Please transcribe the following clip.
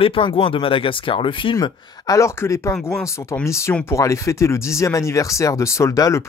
Les Pingouins de Madagascar, le film, alors que les pingouins sont en mission pour aller fêter le 10e anniversaire de Soldat, le